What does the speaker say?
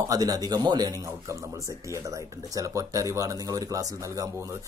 അതിലധികമോ learning outcome നമ്മൾ set ചെയ്യേണ്ടതായിട്ടുണ്ട്. ചിലപ്പോൾ ഒറ്റ അറിവാണ് നിങ്ങൾ ഒരു ക്ലാസ്സിൽ നൽകാൻ പോകുന്നത്.